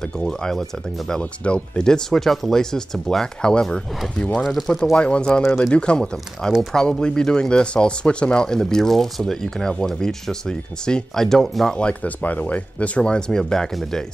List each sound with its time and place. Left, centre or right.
0.2 s speech: centre
5.0 s speech: centre
5.4 s speech: left
5.7 s speech: centre